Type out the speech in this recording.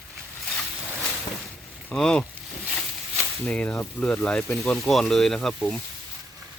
โอ้ นี่นะครับ เลือดไหลเป็นก้อนๆเลยนะครับผม